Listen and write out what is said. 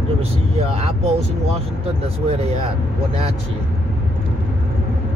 You ever see apples in Washington? That's where they at, Wenatchee.